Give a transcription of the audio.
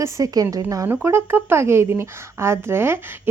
Secondary, ನಾನು ಕೂಡ ಕಪ್ಪಾಗೇ ಇದ್ದೀನಿ. ಆದರೆ.